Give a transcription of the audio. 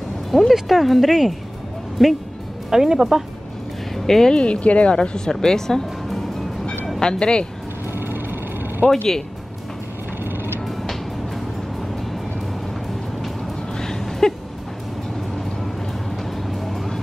¿Dónde estás, André? Ven, ahí viene papá. Él quiere agarrar su cerveza. André. Oye.